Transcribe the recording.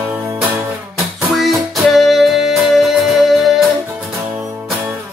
Sweet Jane.